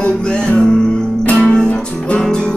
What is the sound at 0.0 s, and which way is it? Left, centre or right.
Music, centre.